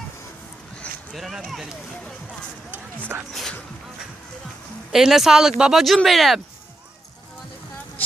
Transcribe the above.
Eline sağlık babacım benim.